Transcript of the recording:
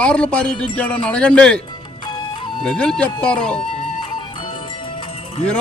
సార్లు పర్యటించాడని అడగండి, ప్రజలు చెప్తారు.